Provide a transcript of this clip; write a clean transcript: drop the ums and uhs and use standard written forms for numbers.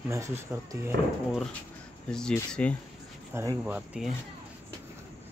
महसूस करती है और इस जीत से हर एक भारतीय।